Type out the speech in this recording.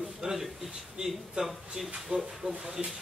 70、1、2、3、4、5、6、7。